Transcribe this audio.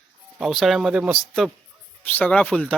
पावसाळ्यामध्ये मस्त सगळा फुलता.